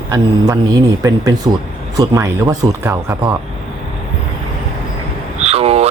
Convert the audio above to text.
อันวันนี้นี่เป็นสูตรใหม่หรือว่าสูตรเก่าครับพ่อ สู